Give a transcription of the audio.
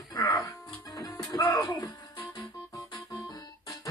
Oh!